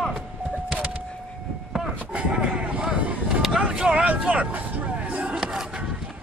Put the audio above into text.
Out of the car! Out of the car!